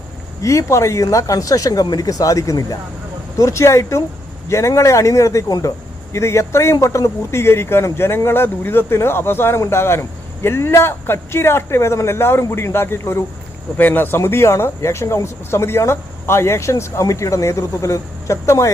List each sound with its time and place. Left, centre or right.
0.4 s speech: left
5.5 s speech: left
6.1 s speech: left